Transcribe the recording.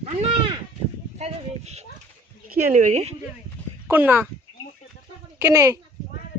কি আনিবে গে? কোন না? কেনে?